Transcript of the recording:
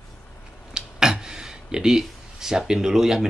Jadi siapin dulu ya.